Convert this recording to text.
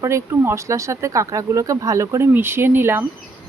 পরে একটু মশলার সাথে কাঁকড়াগুলোকে ভালো করে মিশিয়ে নিলাম।